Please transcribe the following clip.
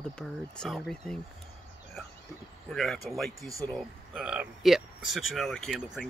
The birds and everything. Yeah. We're gonna have to light these little citronella candle things.